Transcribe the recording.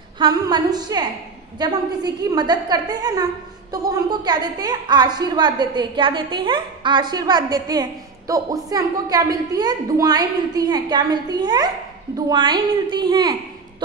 हम मनुष्य जब हम किसी की मदद करते हैं ना, तो वो हमको क्या देते हैं? आशीर्वाद देते हैं। क्या देते हैं? आशीर्वाद देते हैं। तो उससे हमको क्या मिलती है? दुआएं मिलती हैं। क्या मिलती हैं? दुआएं मिलती हैं।